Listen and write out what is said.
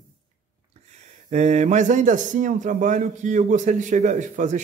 Mas ainda assim é um trabalho que eu gostaria de fazer.